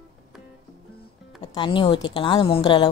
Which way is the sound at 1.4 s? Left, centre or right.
Centre.